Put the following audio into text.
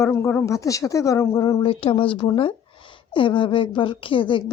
গরম গরম ভাতের সাথে গরম গরম লইট্টা মাছ ভুনা এভাবে একবার খেয়ে দেখবেন।